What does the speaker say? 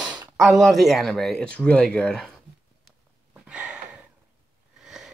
I love the anime. It's really good.